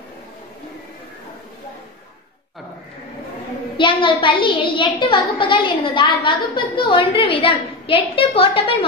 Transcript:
எங்கள் பள்ளியில் 8 வகுப்புகள் இருந்ததால் வகுப்புக்கு ஒன்று வீதம் 8 போர்ட்டபிள்.